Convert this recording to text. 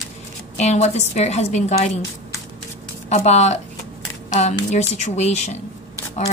And what the Spirit has been guiding about your situation. All